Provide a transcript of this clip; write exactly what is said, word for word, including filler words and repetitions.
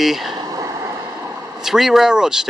Three railroad stations.